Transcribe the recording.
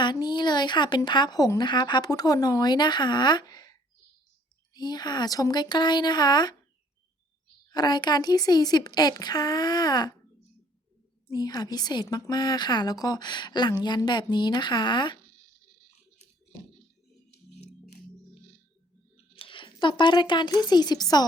นี่เลยค่ะ เป็นพระผงนะคะ พระพุทโธน้อยนะคะ นี่ค่ะ ชมใกล้ๆนะคะ รายการที่ 41 ค่ะ นี่ค่ะพิเศษมากๆค่ะ แล้วก็หลังยันแบบนี้นะคะ ต่อไปรายการที่ 42